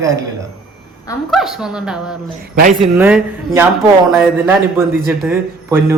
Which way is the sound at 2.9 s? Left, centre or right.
Centre.